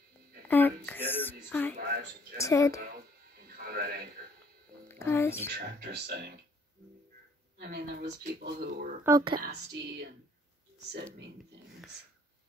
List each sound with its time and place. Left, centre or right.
0.5 s speech: centre
2.8 s a sound: right
4.8 s speech: centre
5.6 s speech: right
7.5 s speech: right
9.0 s speech: centre
9.3 s speech: right